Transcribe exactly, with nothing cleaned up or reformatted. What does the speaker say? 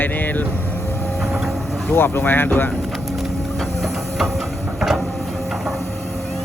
นี่ รวบลงไปฮะดูฮะ